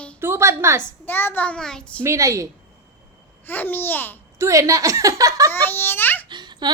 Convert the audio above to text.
तू बदमाश. दो बदमाश. मी नाहीये. हम ये. तू आहे ना. तो ये ना.